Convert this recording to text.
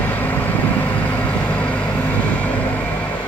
(no speech)